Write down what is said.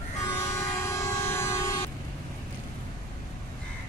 (no speech)